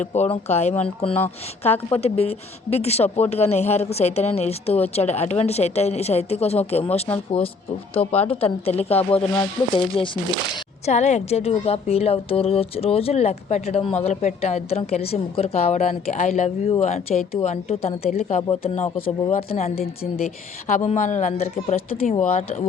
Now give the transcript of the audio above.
విడిపోవడం ఖాయమనుకున్నాం. కాకపోతే బిగ్ సపోర్ట్గా నిహారిక చైతన్య నిలుస్తూ వచ్చాడు. అటువంటి చైతు కోసం ఒక ఎమోషనల్ పోస్ట్తో పాటు తన తల్లి కాబోతున్నట్లు తెలియజేసింది. చాలా ఎగ్జైటివ్గా ఫీల్ అవుతూ రోజులు లెక్క పెట్టడం మొదలుపెట్టాం ఇద్దరం కలిసి ముగ్గురు కావడానికి. I love you Chaitu అంటూ తన తల్లి కాబోతున్న ఒక శుభవార్తని అందించింది అభిమానులందరికీ. ప్రస్తుతం ఈ.